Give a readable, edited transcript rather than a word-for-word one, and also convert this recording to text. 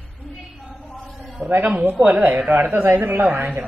കുറേയൊക്കെ മൂക്ക് വലുതായി കേട്ടോ. അടുത്ത സൈസിലുള്ള വാങ്ങിക്കണം.